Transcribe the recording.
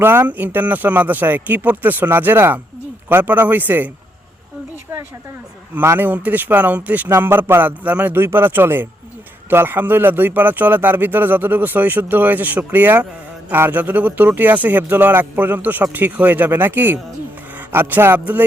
কোরআন international মাদ্রাসায় কি পড়তেছো নাজেরা? জি। কয় পাড়া হইছে? 29 পারা 57 আছে। মানে 29 পাড়া, 29 নাম্বার পাড়া, তার মানে দুই পাড়া চলে। তো আলহামদুলিল্লাহ দুই পাড়া চলে, তার ভিতরে যতটুকু সহি শুদ্ধ হয়েছে শুক্রিয়া, আর যতটুকু ত্রুটি আছে হেফজ হওয়ার আগ পর্যন্ত সব ঠিক হয়ে যাবে নাকি? আচ্ছা, আব্দুল্লাহ।